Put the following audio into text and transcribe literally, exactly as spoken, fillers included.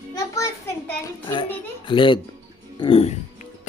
నా పర్స్ ఎంత చిన్నది? లేదు.